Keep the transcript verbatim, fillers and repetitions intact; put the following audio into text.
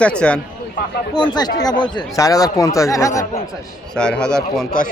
চাচ্ছেন? পঞ্চাশ টাকা বলছে। চার হাজার পঞ্চাশ বলছে। পঞ্চাশ। চার হাজার পঞ্চাশ।